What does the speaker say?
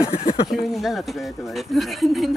急に7とか言われてもあれですよね。